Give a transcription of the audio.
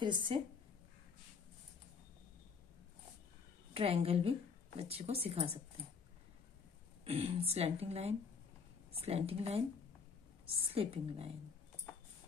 फिर इससे ट्रायंगल भी बच्चे को सिखा सकते हैं। Slanting line, slanting line, sleeping line.